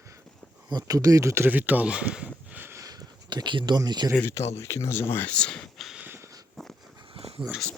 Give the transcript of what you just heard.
От туди йдуть Ревіталу. Такі домики Ревіталу, які називаються. Зараз.